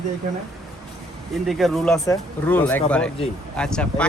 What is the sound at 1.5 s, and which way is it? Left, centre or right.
Speech, centre.